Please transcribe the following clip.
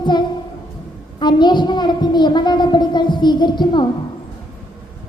അന്വേഷണം നടത്തി നിയമ നടപടികൾ സ്വീകരിക്കുമോ?